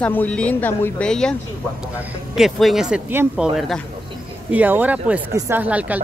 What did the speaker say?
Muy linda, muy bella, que fue en ese tiempo, ¿verdad? Y ahora pues quizás la alcaldesa.